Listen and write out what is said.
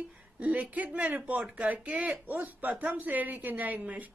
लिखित में रिपोर्ट करके उस प्रथम श्रेणी के न्यायिक।